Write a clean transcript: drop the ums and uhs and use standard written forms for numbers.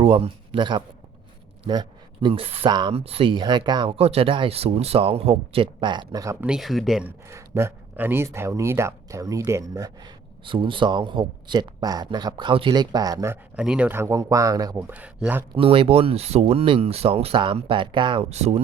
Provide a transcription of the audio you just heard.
รวมนะครับ นะ13459 ก็จะได้ 02678 นะครับ นี่คือเด่นนะ อันนี้แถวนี้ดับแถวนี้เด่นนะ 02678 นะครับ เข้าที่เลข 8 นะ อันนี้แนวทางกว้างๆนะครับผม หลักหน่วยบน 012389 0